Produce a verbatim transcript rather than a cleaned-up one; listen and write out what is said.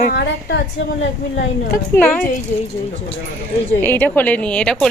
আর একটা আছে আমার ল্যাকমের লাইনার। না। এই যে এই যে এই যে এই যে এই যে। এইটা খোলেনি, এটা।